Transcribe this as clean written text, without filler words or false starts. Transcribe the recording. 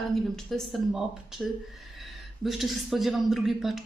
Ale nie wiem, czy to jest ten mop, czy... Bo jeszcze się spodziewam drugiej paczki.